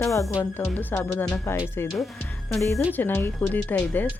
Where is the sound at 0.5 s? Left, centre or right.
Left.